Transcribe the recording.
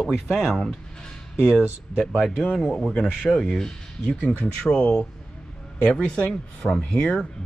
What we found is that by doing what we're going to show you, you can control everything from here.